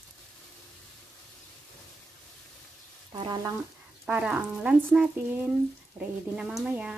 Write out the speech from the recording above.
Para ang lunch natin, ready na mamaya.